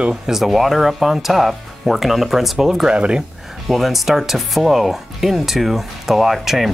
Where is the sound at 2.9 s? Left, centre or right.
Centre.